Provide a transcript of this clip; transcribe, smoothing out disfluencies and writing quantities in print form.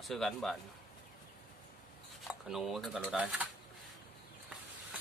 เสื้อกันบาด ขนูเสื้อกันเราได้